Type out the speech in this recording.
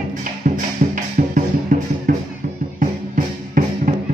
(no speech)